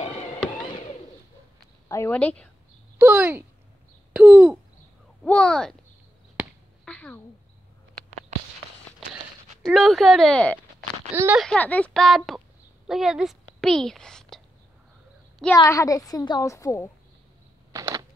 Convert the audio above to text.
Are you ready? 3, 2, 1. Ow. Look at it. Look at this bad boy. Look at this beast. Yeah, I had it since I was 4.